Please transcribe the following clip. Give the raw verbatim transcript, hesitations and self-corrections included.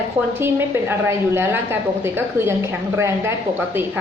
คนที่ไม่เป็นอะไรอยู่แล้วร่างกายปกติก็คือยังแข็งแรงได้ปกติค่ะ